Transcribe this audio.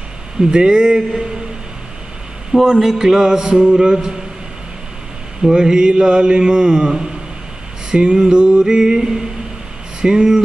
देख वो निकला सूरज, वही लालिमा सिंदूरी।